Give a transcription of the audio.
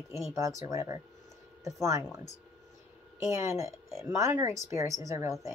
Any bugs or whatever, the flying ones. And monitoring spirits is a real thing.